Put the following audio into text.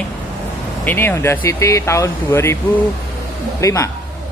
Ini Honda City tahun 2005.